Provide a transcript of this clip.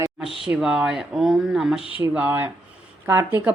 నమః శివాయ. ఓం నమః శివాయ. కార్తీక.